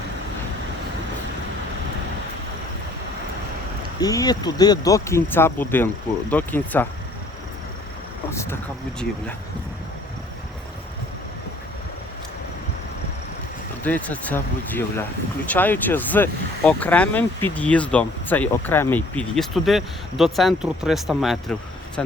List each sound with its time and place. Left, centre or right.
4.0 s speech: centre
8.3 s a sound: centre
13.8 s speech: centre